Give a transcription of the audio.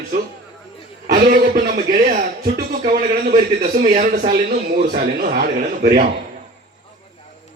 ಅದ್ರೊಳಗೊಬ್ಬ ನಮ್ಮ ಗೆಳೆಯ ಚುಟುಕು ಕವನಗಳನ್ನು ಬರಿತಿದ್ದ. ಸುಮ್ಮನೆ ಎರಡು ಸಾಲಿನ ಮೂರು ಸಾಲಿನ ಹಾಡುಗಳನ್ನು ಬರೆಯಾವ.